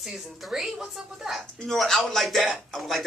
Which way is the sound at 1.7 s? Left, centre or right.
Centre.